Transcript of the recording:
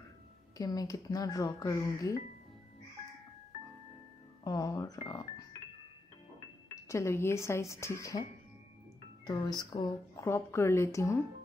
कि मैं कितना ड्रॉ करूँगी। और चलो ये साइज़ ठीक है, तो इसको क्रॉप कर लेती हूँ।